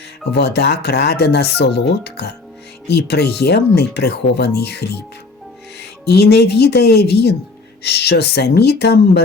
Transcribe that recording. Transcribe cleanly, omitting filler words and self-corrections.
Вода крадена солодка і приємний прихований хліб. І не відає він, що самі там.